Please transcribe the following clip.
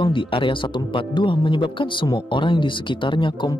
Di area 142 menyebabkan semua orang yang di sekitarnya.